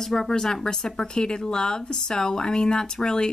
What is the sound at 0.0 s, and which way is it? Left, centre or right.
Speech, centre.